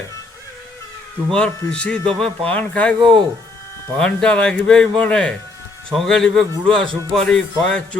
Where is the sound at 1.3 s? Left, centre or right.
Centre.